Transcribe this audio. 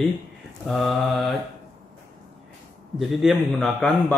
Jadi dia menggunakan